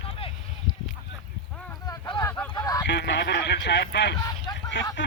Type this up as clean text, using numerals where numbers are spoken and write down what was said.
সেই মাহবুব হোসেন সাহেব ভাই।